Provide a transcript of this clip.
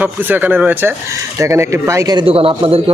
সব কিছু এখানে রয়েছে। তো এখানে একটি পাইকারি দোকান আপনাদেরকে।